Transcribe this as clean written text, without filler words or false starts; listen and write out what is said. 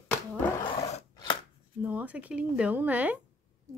Ó. Nossa, que lindão, né?